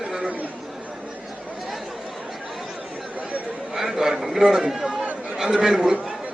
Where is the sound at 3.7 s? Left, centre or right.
Centre.